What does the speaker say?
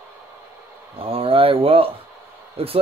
All right, well, looks